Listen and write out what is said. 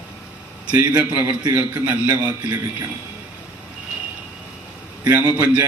ചെയ്ത പ്രവർത്തികൾക്ക് നല്ല വാക്ക് ലഭിക്കണം. ഗ്രാമപഞ്ചായത്ത്.